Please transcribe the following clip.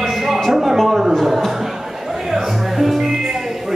Turn my monitors up.